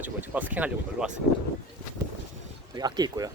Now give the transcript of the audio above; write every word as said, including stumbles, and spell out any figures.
가지고 이제 버스킹 하려고 놀러 왔습니다. 여기 악기 있고요.